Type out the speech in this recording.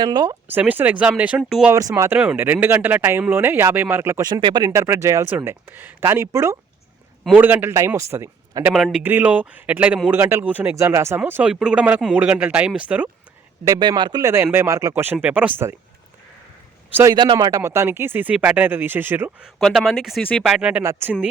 లో semester examination 2 hours మాత్రమే ఉండే, 2 గంటల టైంలోనే 50 మార్కుల question paper interpret చేయాల్సి ఉండే. కానీ ఇప్పుడు 3 గంటల టైం వస్తుంది. అంటే మనం డిగ్రీలో ఎట్లయితే 3 గంటలు కూర్చొని ఎగ్జామ్ రాసామో, సో ఇప్పుడు కూడా మనకు 3 గంటల టైం ఇస్తారు. 70 మార్కులు లేదా 80 మార్కుల క్వశ్చన్ పేపర్ వస్తుంది. సో ఇదన్నమాట మొత్తానికి సీసీ ప్యాటర్న్ అయితే తీసేసారు. కొంతమందికి సీసీ ప్యాటర్న్ అంటే నచ్చింది.